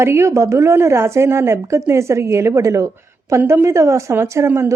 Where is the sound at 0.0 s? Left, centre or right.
Right.